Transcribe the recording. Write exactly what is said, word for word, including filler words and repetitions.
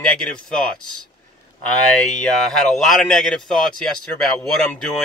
Negative thoughts. I uh, had a lot of negative thoughts yesterday about what I'm doing.